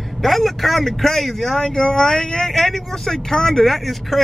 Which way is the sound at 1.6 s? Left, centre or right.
Centre.